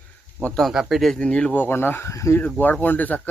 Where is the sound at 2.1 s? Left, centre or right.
Left.